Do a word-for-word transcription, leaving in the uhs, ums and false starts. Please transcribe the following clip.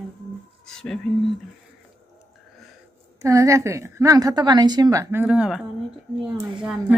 सिबाय फैनो नागिरदों। जागोना जायाखै? ना आं थाब थाब बानायनोसै होमबा नों रोङाबा। बानायदो नै आंना जानो।